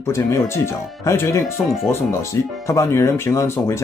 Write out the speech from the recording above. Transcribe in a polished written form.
不仅没有计较，还决定送佛送到西。他把女人平安送回家。